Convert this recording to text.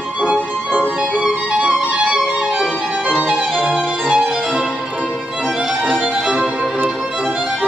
(no speech)